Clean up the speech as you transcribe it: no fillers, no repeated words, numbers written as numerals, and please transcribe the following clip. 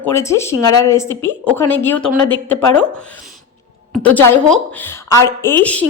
করেছি সিঙ্গারার রেসিপি, ওখানে গিয়েও তোমরা দেখতে পারো। তো যাই হোক, আর এই।